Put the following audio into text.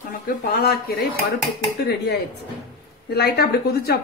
நமக்கு பாலாக்கீரை பருப்பு கூட்டு ரெடி ஆயிடுச்சு. இது லைட்டா அப்படி கொதிச்சா.